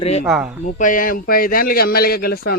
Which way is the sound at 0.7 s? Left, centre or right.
Left.